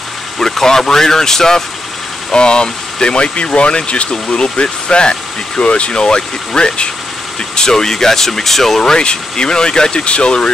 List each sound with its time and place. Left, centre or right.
0.4 s speech: centre
8.9 s speech: left